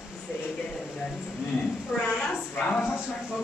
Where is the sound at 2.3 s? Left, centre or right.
Left.